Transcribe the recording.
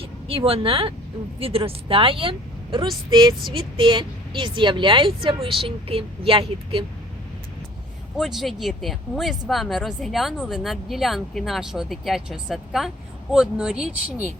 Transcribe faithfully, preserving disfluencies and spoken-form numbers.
І вона відростає, росте, цвіте і з'являються вишеньки, ягідки. Отже, діти, ми з вами розглянули на ділянки нашого дитячого садка однорічні.